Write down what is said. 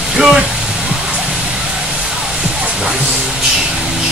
Good. Nice.